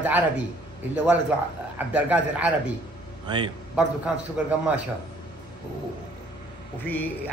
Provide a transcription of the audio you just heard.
عربي اللي ولده عبد القادر عربي. أيوه. برضه كان في سوق القماشه. وفي.